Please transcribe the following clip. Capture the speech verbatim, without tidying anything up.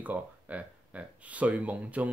個誒誒睡夢中。